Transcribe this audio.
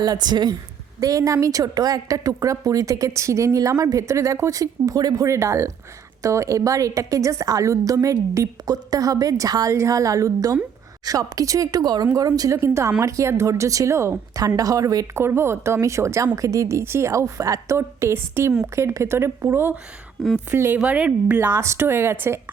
আছে। দেন আমি ছোট একটা টুকরা পুরি থেকে ছিঁড়ে নিলাম, আর ভেতরে দেখো ঠিক ভরে ভরে ডাল। তো এবার এটাকে জাস্ট আলুর দমে ডিপ করতে হবে, ঝাল ঝাল আলুর দম। সব কিছু একটু গরম গরম ছিল, কিন্তু আমার কি আর ধৈর্য ছিল ঠান্ডা হওয়ার ওয়েট করব? তো আমি সোজা মুখে দিয়ে দিয়েছি। উফ, এত টেস্টি, মুখের ভেতরে পুরো ফ্লেভারের ব্লাস্ট হয়ে গেছে।